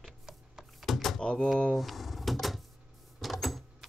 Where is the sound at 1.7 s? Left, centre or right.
Centre.